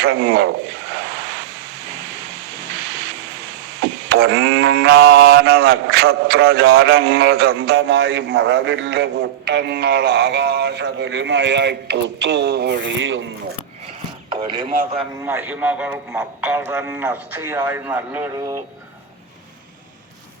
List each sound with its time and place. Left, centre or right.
0.0 s a man's voice: right
4.1 s a man's voice: right
14.3 s speech: centre
14.7 s a man's voice: right
15.2 s a man's voice: centre